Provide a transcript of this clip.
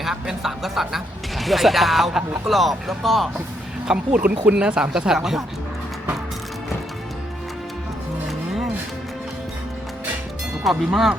ครับเป็นสามกษัตริย์นะไข่ดาวหมูกรอบแล้วก็ คำพูดคุ้นๆนะสามกษัตริย์ สามกษัตริย์ หมูกรอบดีมาก